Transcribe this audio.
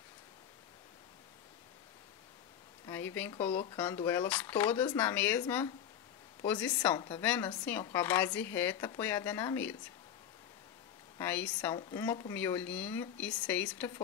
Aí, vem colocando elas todas na mesma posição, tá vendo? Assim, ó, com a base reta apoiada na mesa. Aí, são uma pro miolinho e 6 pra